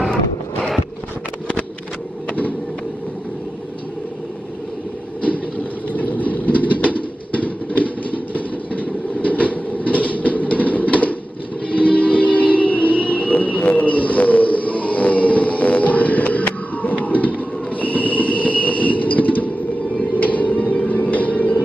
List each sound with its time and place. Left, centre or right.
5.9 s pigeon: left
11.7 s music: left
17.0 s train: left
20.2 s music: left